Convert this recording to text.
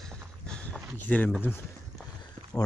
Bir gidelim dedim.